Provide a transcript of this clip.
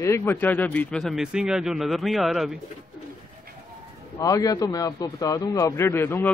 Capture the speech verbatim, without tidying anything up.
एक बच्चा जो बीच में से मिसिंग है, जो नज़र नहीं आ रहा अभी, आ गया तो मैं आपको बता दूंगा, अपडेट दे दूंगा।